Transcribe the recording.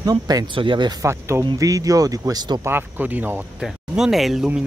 Non penso di aver fatto un video di questo parco di notte. Non è illuminato.